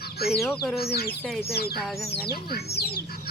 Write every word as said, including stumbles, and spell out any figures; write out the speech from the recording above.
ఏదో ఒక రోజు మిస్ అవుతుంది తాగం కానీ.